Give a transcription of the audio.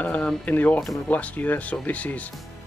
in the autumn of last year, so this is